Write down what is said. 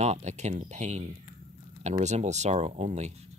Not akin to pain, and resembles sorrow only.